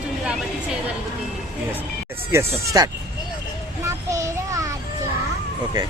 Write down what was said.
కాబట్టి చేయగలుగుతుంది. Yes, start. నా పేరు ఆద్య. ఓకే.